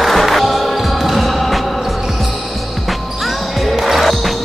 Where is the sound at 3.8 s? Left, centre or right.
Centre.